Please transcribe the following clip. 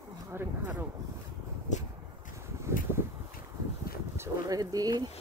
Ang haring araw. It's already.